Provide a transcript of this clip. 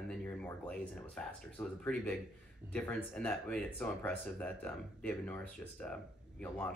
And then you're in more glaze, and it was faster. So it was a pretty big difference, and that made it so impressive that David Norris just launched.